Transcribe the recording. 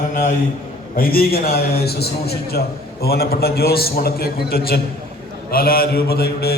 വൈദികനായ ശുശ്രൂഷിച്ച ബഹുമാനപ്പെട്ട ജോസ് വടക്കേക്കുറ്റച്ചൻ പാലാ രൂപതയുടെ